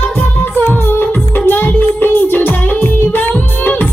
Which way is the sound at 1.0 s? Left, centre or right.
Left.